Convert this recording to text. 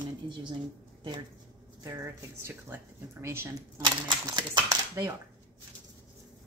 Is using their things to collect information on American citizens. They are.